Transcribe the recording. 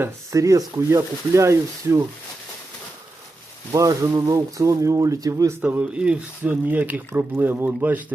Срезку я купляю всю. Бажано на аукціон Віоліті виставив, і все, ніяких проблем. Вон, бачите.